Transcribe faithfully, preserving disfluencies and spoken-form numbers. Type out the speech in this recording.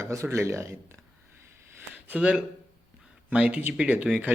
जागा सुटलेल्या आहेत. सदर माहितीची P D F तुम्ही खाली.